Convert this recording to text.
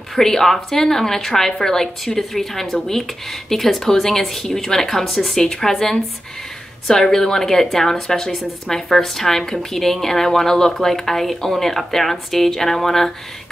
Pretty often. I'm gonna try for like 2 to 3 times a week because posing is huge when it comes to stage presence. So I really want to get it down, especially since it's my first time competing and I want to look like I own it up there on stage, and I want to